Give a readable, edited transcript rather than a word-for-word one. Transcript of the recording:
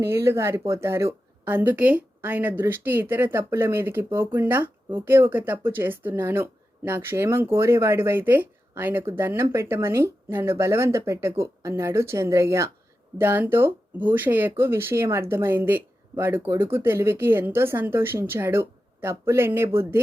నీళ్లు గారిపోతారు. అందుకే ఆయన దృష్టి ఇతర తప్పుల మీదికి పోకుండా ఒకే ఒక తప్పు చేస్తున్నాను. నా క్షేమం కోరేవాడివైతే ఆయనకు దన్నం పెట్టమని నన్ను బలవంత పెట్టకు అన్నాడు చంద్రయ్య. దాంతో భూషయ్యకు విషయం అర్థమైంది. వాడు కొడుకు తెలివికి ఎంతో సంతోషించాడు. తప్పులెన్నే బుద్ధి.